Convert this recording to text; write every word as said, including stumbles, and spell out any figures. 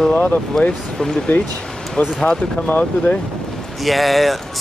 A lot of waves from the beach. Was it hard to come out today? Yeah.